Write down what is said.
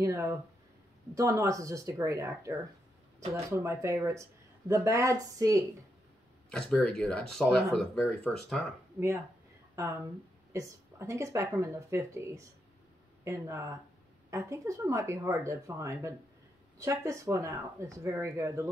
You know, Don Knotts is just a great actor. So that's one of my favorites. The Bad Seed. That's very good. I saw that for the very first time. Yeah. I think it's back from in the 50s. And I think this one might be hard to find, but check this one out. It's very good. The